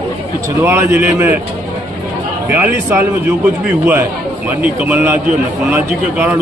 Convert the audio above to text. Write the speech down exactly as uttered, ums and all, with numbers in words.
कि छिंदवाड़ा जिले में बयालीस साल में जो कुछ भी हुआ है माननीय कमलनाथ जी और नकुलनाथ जी के कारण।